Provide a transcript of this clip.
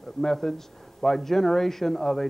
methods by generation of a